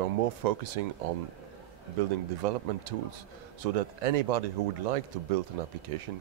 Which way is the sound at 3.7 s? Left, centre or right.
Right.